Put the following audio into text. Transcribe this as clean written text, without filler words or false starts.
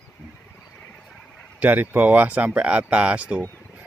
Dari bawah sampai atas tuh.